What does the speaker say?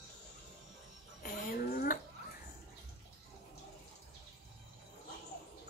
Enak.